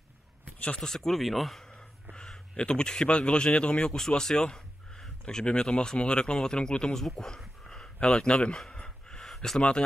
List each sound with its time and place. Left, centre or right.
0.7 s speech: centre
2.1 s speech: centre
8.7 s gasp: centre
9.3 s a sound: centre
9.6 s speech: centre